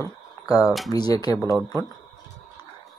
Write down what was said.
का VGA cable output.